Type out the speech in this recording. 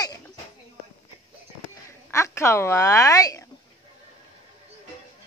あ、かわいい。